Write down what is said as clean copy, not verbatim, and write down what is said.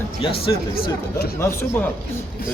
Я ситий, ситий, да? На все багато.